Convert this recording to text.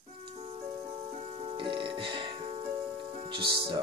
Just